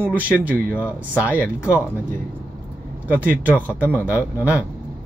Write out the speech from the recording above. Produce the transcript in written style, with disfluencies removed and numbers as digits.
lub siab ntsws yuav xav ib yam li koj no ces koj thiaj raug qhov teeb meem ntawd no na.